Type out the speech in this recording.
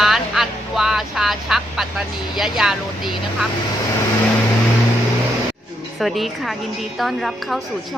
ร้านอันวาชาชักปัตตานียะยาโรตีนะคะ สวัสดีค่ะ ยินดีต้อนรับเข้าสู่ช่อง